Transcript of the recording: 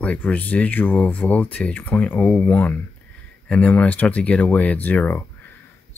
Like residual voltage, 0.01. And then when I start to get away, it's 0.